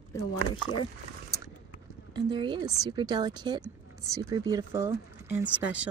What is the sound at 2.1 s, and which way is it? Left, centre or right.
Speech, centre.